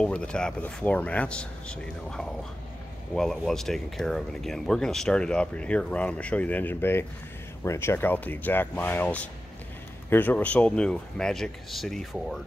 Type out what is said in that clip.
Over the top of the floor mats, so you know how well it was taken care of. And again, we're going to start it up. You're going to hear it run. I'm going to show you the engine bay. We're going to check out the exact miles. Here's what was sold new, Magic City Ford.